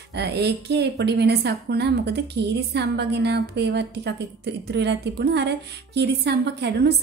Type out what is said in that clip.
ඒකේ පොඩි වෙනසක් වුණා. මොකද කීරි සම්බා ගෙන ආපු ඒවත් ටිකක් ඉතුරු වෙලා තිබුණා. අර කීරි සම්බා කැඩුණු.